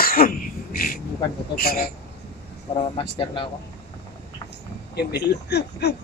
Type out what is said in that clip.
Subukan ko to para master na ako. ML.